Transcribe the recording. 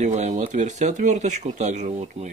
Вдеваем в отверстие отверточку, также вот мы